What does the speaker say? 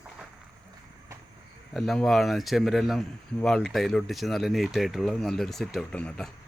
എല്ലാം ചെമരെല്ലാം വാൾ ടൈലൊട്ടിച്ച് നല്ല നീറ്റായിട്ടുള്ള നല്ലൊരു സിറ്റ് ഔട്ടാണ് കേട്ടോ.